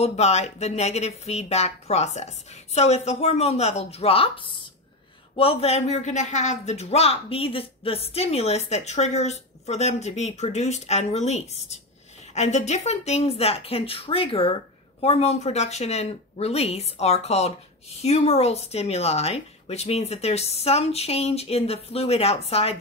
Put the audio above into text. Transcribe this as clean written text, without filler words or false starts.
By the negative feedback process. So if the hormone level drops, well, then we're going to have the drop be the stimulus that triggers for them to be produced and released. And the different things that can trigger hormone production and release are called humoral stimuli, which means that there's some change in the fluid outside.